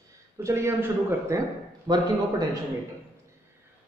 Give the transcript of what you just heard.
तो चलिए हम शुरू करते हैं working of potentiometer.